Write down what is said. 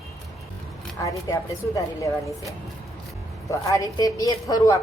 આ રીતે આપણે સુધારી લેવાની છે. તો આ રીતે બે થરું.